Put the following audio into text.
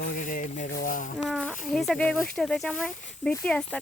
मेरवा. हे सगळे गोष्ट त्याच्यामुळे भीती असतात.